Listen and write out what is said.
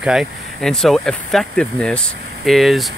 Okay? And so effectiveness is